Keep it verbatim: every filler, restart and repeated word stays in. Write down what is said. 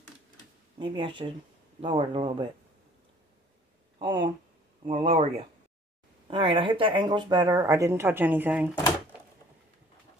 Maybe I should lower it a little bit. Hold on. I'm gonna lower you. Alright, I hope that angle's better. I didn't touch anything.